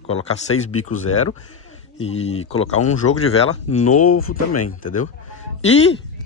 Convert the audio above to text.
Colocar 6 bicos zero e colocar um jogo de vela novo também, entendeu? E...